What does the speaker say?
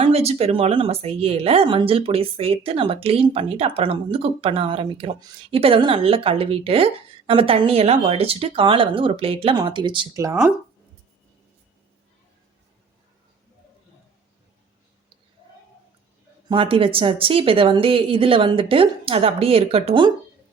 Non veg பெரும்பாலும் நம்ம செய்யலை, மஞ்சள் பொடி சேர்த்து நம்ம க்ளீன் பண்ணிவிட்டு அப்புறம் நம்ம வந்து குக் பண்ண ஆரம்பிக்கிறோம். இப்போ இதை வந்து நல்லா கழுவிட்டு நம்ம தண்ணியெல்லாம் வடிச்சிட்டு காலை வந்து ஒரு பிளேட்டில் மாற்றி வச்சுக்கலாம். மாற்றி வச்சாச்சு. இப்போ இதை வந்து இதில் வந்துட்டு அது அப்படியே இருக்கட்டும்.